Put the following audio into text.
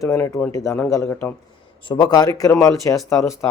ధనం కలగటం, శుభ కార్యక్రమాలు చేస్తారు.